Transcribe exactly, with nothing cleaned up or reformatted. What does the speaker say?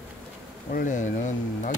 원래는 날.